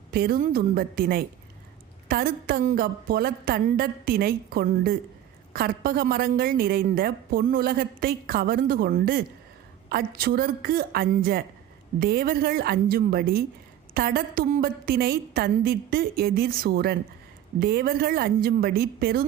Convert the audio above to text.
பெருந்துன்பத்தினை தருத்தங்கப் பொலத்தண்டத்தினை கொண்டு கற்பக மரங்கள் நிறைந்த பொன்னுலகத்தை கவர்ந்து கொண்டு அச்சுரர்க்கு அஞ்ச தேவர்கள் அஞ்சும்படி தடத்தும்பத்தினை தந்திட்டு எதிர் சூரன் தேவர்கள் அஞ்சும்படி.